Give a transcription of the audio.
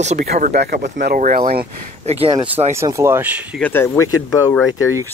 This will be covered back up with metal railing. Again, it's nice and flush. You got that wicked bow right there. You can